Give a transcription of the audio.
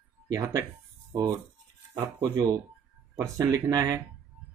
यहाँ तक। और आपको जो प्रश्न लिखना है।